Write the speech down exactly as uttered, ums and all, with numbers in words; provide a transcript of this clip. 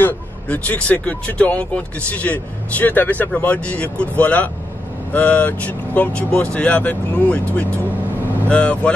Le truc, c'est que tu te rends compte que si j'ai, si je t'avais simplement dit, écoute, voilà, euh, tu, comme tu bosses avec nous et tout et tout, euh, voilà.